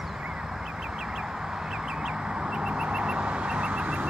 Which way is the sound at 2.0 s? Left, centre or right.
Right.